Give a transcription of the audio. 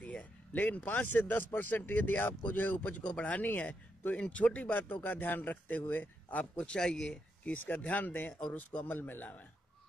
है। लेकिन 5 से 10% यदि आपको जो है उपज को बढ़ानी है तो इन छोटी बातों का ध्यान रखते हुए आपको चाहिए कि इसका ध्यान दें और उसको अमल में लावें।